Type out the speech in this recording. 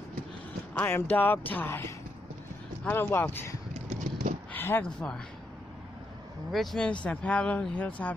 I am dog tired. I done walked heck far. From Richmond, San Pablo, Hilltop.